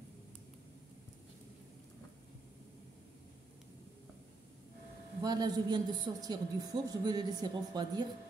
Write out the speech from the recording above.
Voilà, je viens de sortir du four, je vais le laisser refroidir.